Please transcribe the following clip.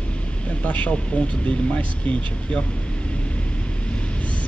Vou tentar achar o ponto dele mais quente aqui, ó.